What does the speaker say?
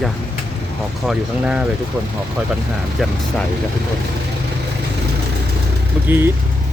จ้ะ หอคอยอยู่ข้างหน้าเลยทุกคนหอคอยบรรหารแจ่มใสจ้ะทุกคน เมื่อกี้